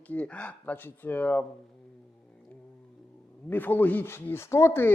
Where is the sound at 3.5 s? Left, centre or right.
Left.